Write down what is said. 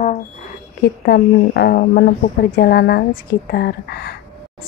Kita menempuh perjalanan sekitar.